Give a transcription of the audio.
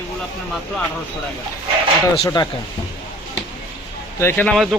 এগুলো আপনার মাত্র 1800 টাকা। 1800 টাকা। তো এখানে আমাদের।